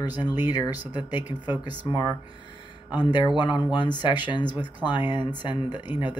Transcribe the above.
And leaders so that they can focus more on their one-on-one sessions with clients and, you know, the